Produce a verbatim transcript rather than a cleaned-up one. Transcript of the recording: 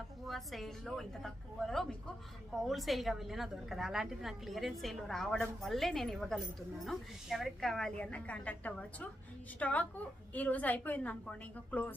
తక్కువ సేల్లో, ఇంత తక్కువలో మీకు హోల్సేల్గా వెళ్ళినా దొరకదు. అలాంటిది నాకు క్లియరెన్స్ సేల్లో రావడం వల్లే నేను ఇవ్వగలుగుతున్నాను. ఎవరికి కావాలి అన్న కాంటాక్ట్ అవ్వచ్చు. స్టాకు ఈ రోజు అయిపోయింది అనుకోండి, ఇంకా క్లోజ్.